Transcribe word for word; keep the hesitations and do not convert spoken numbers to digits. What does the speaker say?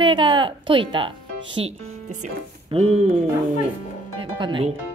れが解いた日ですよ。おお。え、わかんない。